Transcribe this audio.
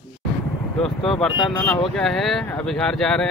दोस्तों बर्तन धोना हो गया है, अभी घर जा रहे हैं।